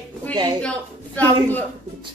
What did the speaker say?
Ok. Finito. Stop.